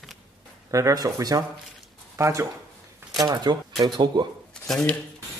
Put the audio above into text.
来点小茴香、八角、干辣椒，还有草果、香叶。